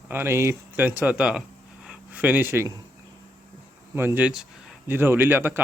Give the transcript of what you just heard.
आणि त्यांचं आता फिनिशिंग म्हणजेच जी रवलेली आता.